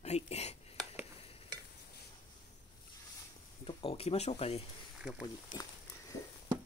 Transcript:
はい。どっか置きましょうかね、横に。